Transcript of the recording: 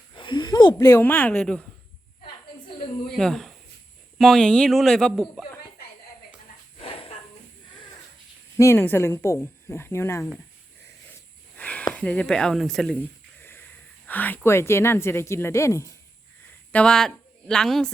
บุบเร็วมากเลยดู เดี๋ยว มองอย่างนี้รู้เลยว่าบุบอะ นี่1 สลึงโป่งเนี่ยนิ้วนางเนี่ย เดี๋ยวจะไปเอา1 สลึง เฮ้ยกล้วยเจนั่นสิได้กินละเด้นี่ แต่ว่าหลัง